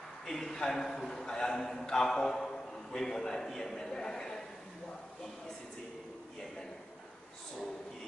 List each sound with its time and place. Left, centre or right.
0.3 s a man's voice: centre